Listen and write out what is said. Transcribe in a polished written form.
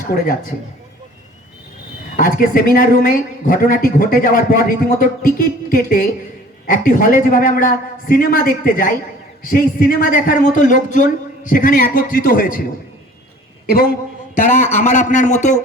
করে যাচ্ছে। আজকে সেমিনার রুমে ঘটনাটি ঘটে যাওয়ার পর রীতিমতো টিকিট কেটে একটি হলে যেভাবে আমরা সিনেমা দেখতে যাই, সেই সিনেমা দেখার মতো লোকজন সেখানে একত্রিত হয়েছিল এবং তারা আমার আপনার মতো।